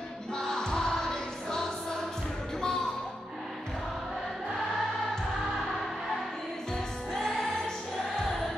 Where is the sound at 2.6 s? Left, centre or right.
Centre.